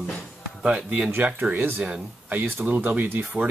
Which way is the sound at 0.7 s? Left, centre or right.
Centre.